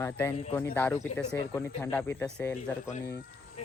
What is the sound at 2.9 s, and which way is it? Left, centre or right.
Speech, left.